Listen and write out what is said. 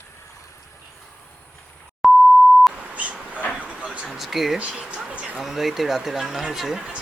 আজকে আমাদের বাড়িতে রাতে রান্না হয়েছে।